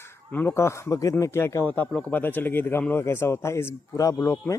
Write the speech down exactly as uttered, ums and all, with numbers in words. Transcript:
हम लोग का बकरीद में क्या क्या होता है आप लोग को पता चलेगा, ईदगाह हम लोग का कैसा होता है इस पूरा ब्लॉक में।